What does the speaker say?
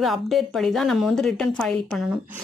Update படி தான் நம்ம வந்து ரிட்டர்ன் ஃபைல் பண்ணணும்.